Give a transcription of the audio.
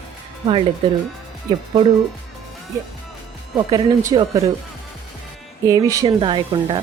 వాళ్ళిద్దరూ ఎప్పుడూ ఒకరి నుంచి ఒకరు ఏ విషయం దాయకుండా.